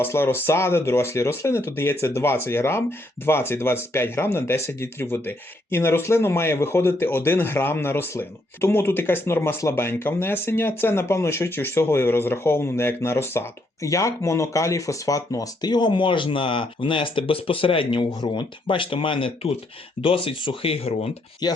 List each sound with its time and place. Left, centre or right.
0.0 s speech: left
21.4 s speech: left